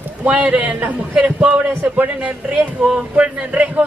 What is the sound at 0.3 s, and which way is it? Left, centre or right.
Speech, right.